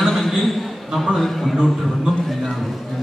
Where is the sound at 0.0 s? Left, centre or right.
Centre.